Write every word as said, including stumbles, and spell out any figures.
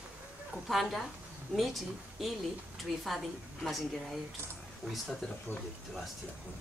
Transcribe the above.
Kupanda miti ili tuhifadhi mazingira yetu. We started a project last year called.